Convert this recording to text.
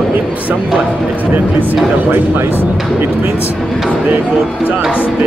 If someone accidentally see the white mice, it means they got chance.